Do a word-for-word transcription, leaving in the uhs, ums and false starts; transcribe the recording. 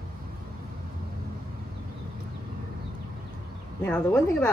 Now, the one thing about